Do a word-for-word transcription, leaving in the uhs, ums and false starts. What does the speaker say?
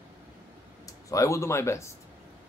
So I will do my best.